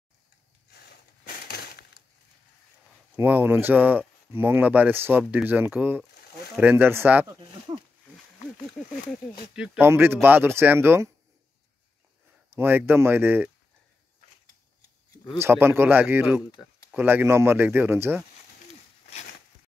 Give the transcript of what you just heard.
उहाँ हुनुहुन्छ मङ्गलबारे सब डिभिजनको रेन्जर साहब अमृत बहादुर च्याम्जोङ। उहाँ एकदम अहिले 56को लागि रुखको लागि नम्बर लेख्दै हुनुहुन्छ।